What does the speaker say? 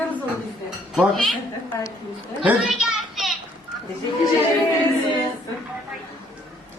Bak. Hep Teşekkür ederiz.